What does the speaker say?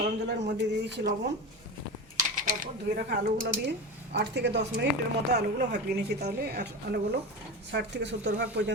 গরম জলের মধ্যে দিয়ে দিচ্ছি লবণ। তারপর ধুয়ে রাখা আলুগুলো দিয়ে 8 থেকে 10 মিনিটের মতো আলুগুলো ভাপিয়ে নিয়েছি। তাহলে আলুগুলো 60 থেকে 70 ভাগ পর্যন্ত।